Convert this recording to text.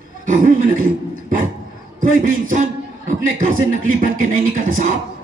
हाँ हूँ मैं नकली, पर कोई भी इंसान अपने घर से नकली बन के नहीं निकलता साहब।